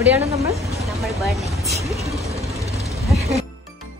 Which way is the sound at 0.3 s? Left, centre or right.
Centre.